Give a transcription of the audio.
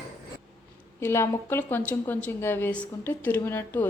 ఇలా ముక్కలు కొంచెం కొంచెంగా వేసుకుంటే తురిమినట్టు.